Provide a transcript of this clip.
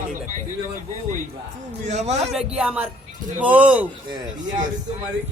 তুমি আমার কি আমার বউ। Yes.